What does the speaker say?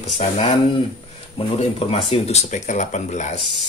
Pesanan menurut informasi untuk speaker 18.